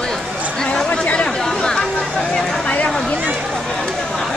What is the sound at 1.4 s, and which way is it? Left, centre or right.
Chatter, centre.